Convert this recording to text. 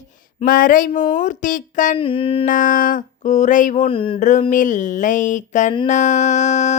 மறைமூர்த்தி கண்ணா, குறை ஒன்றுமில்லை கண்ணா.